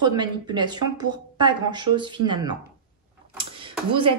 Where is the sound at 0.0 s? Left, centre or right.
Centre.